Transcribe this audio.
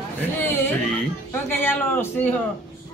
Sí. Porque ya los hijos.